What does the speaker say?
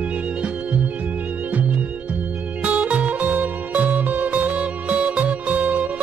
(no speech)